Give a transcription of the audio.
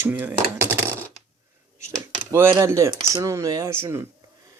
Yani. İşte bu herhalde şunun veya şunun.